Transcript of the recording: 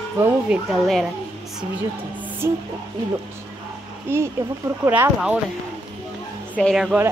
Vamos ver, galera. Esse vídeo tem 5 minutos. E eu vou procurar a Laura. Sério, agora.